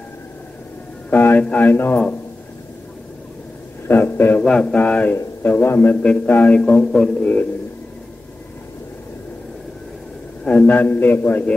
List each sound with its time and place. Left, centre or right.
1.1 s a sound: left
1.4 s speech: left
1.7 s a man's voice: left
3.8 s a man's voice: left
4.4 s mantra: centre
4.7 s a man's voice: left
10.4 s a sound: centre
10.7 s a man's voice: left